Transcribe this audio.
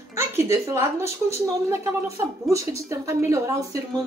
Aqui desse lado nós continuamos naquela nossa busca de tentar melhorar o ser humano.